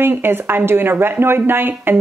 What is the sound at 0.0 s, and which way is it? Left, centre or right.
Speech, right.